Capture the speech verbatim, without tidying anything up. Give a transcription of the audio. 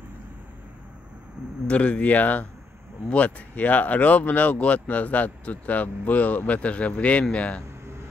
Друзья, вот, я ровно год назад тут был в это же время.